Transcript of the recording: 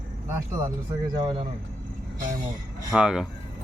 नाश्ता झाला, सगळे जेवायला ना टायमावर. हा का?